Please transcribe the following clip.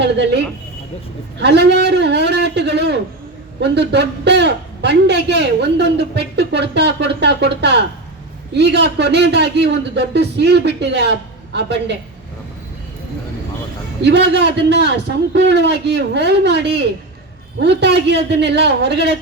ಸ್ಥಳದಲ್ಲಿ ಹಲವಾರು ಹೋರಾಟಗಳು ಒಂದು ದೊಡ್ಡ ಬಂಡೆಗೆ ಒಂದೊಂದು ಪೆಟ್ಟು ಕೊಡ್ತಾ ಕೊಡ್ತಾ ಕೊಡ್ತಾ ಈಗ ಕೊನೆಯದಾಗಿ ಒಂದು ದೊಡ್ಡ ಸೀಲ್ ಬಿಟ್ಟಿದೆ ಆ ಬಂಡೆ. ಇವಾಗ ಅದನ್ನ ಸಂಪೂರ್ಣವಾಗಿ ಹೋಳು ಮಾಡಿ ಹೂತಾಗಿ ಅದನ್ನೆಲ್ಲ ಹೊರಗಡೆ.